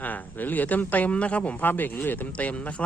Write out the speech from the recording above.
เหลือๆเต็มๆนะครับผมผ้าเบรกเหลือๆเต็มๆนะครับ